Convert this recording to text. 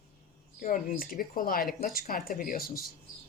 Gördüğünüz gibi kolaylıkla çıkartabiliyorsunuz.